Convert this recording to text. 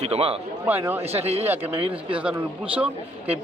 Más. Bueno, esa es la idea, que Mevir empieza a dar un impulsón, que